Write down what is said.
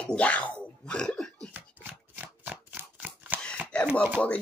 Yow. That motherfucker.